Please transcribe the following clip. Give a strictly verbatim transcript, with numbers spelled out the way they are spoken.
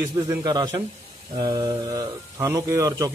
बीस बीस दिन का राशन थानों के और चौकी।